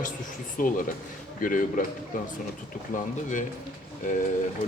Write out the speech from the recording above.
Suçlusu olarak görevi bıraktıktan sonra tutuklandı ve